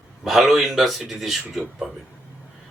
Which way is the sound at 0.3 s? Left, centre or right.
Centre.